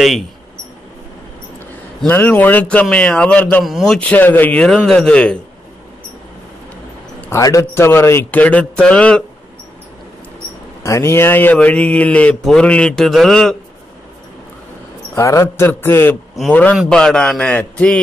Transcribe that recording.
நல் ஒழுக்கமே அவர்தம் மூச்சாக இருந்தது. அடுத்தவரை கெடுத்தல், அநியாய வழியிலே பொருளீட்டுதல், அறத்திற்கு முரண்பாடான தீய.